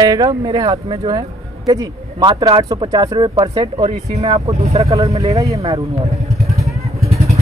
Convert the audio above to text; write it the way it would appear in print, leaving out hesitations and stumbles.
रहेगा मेरे हाथ में जो है, ठीक है जी, मात्र 850 रुपये पर सेट। और इसी में आपको दूसरा कलर मिलेगा, ये मैरून वाला।